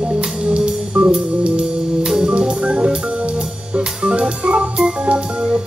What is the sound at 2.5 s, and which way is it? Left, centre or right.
Organ, right.